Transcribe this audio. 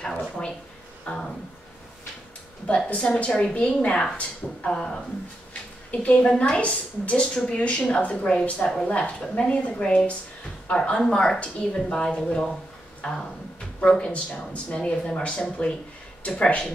PowerPoint. But the cemetery being mapped, it gave a nice distribution of the graves that were left, but many of the graves are unmarked even by the little broken stones. Many of them are simply depressions.